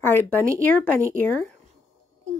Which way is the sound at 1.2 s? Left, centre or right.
Centre.